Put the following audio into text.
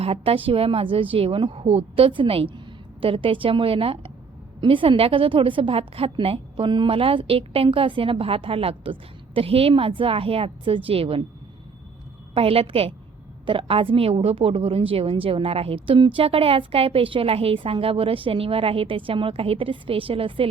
भाताशिवाय माझं जेवण होतच नाही. तर त्याच्यामुळे ना मी संध्याकाळचं थोडंसं भात खात नाही, पण मला एक टाईम का असे ना भात हा लागतोच. तर हे माझं आहे आजचं जेवण. पाहिलात काय? तर आज मी एवढं पोट भरून जेवण जेवणार आहे. तुमच्याकडे आज काय स्पेशल आहे सांगा बरं. शनिवार आहे, त्याच्यामुळे काहीतरी स्पेशल असेल.